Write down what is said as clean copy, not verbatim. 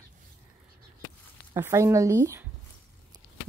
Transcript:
I finally